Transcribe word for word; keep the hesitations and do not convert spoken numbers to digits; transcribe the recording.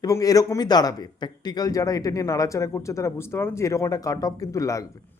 এবং এরকমই দাঁড়াবে। প্র্যাকটিক্যাল যারা এটা নিয়ে নাড়াচাড়া করছে, তারা বুঝতে পারবেন যে এরকম একটা কাট অফ কিন্তু লাগবে।